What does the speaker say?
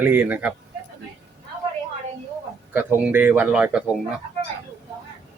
รีนะครับ กระทงเดย์วันลอยกระทงเนาะ